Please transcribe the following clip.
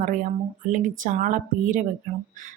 അറിയാമോ? അല്ലെങ്കിൽ ചാള പീര വെക്കണം.